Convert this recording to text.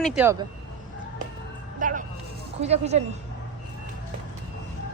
নিতে হবে। দাঁড়াও, খুঁজে খুঁজে নি।